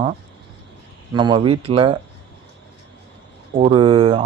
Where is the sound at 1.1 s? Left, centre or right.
Centre.